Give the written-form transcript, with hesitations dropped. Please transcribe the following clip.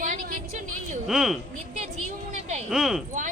వానికిచ్చు నీళ్లు నిత్య జీవమునకై.